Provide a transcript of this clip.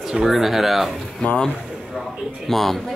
So we're going to head out. Mom? Mom.